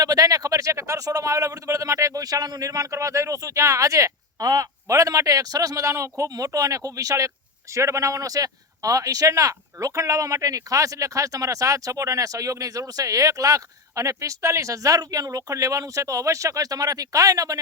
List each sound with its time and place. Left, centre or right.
0.0 s speech: right